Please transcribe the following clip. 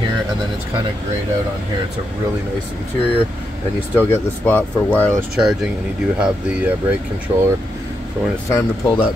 Here, and then it's kind of grayed out on here. It's a really nice interior, and you still get the spot for wireless charging, and you do have the brake controller for when it's time to pull that.